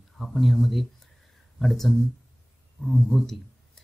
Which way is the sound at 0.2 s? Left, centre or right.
Centre.